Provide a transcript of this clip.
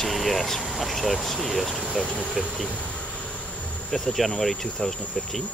CES, hashtag CES 2015, 5th of January 2015.